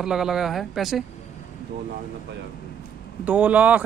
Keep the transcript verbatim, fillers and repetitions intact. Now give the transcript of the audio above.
लगा लगा है पैसे? दो लाख नब्बे हजार। दो लाख।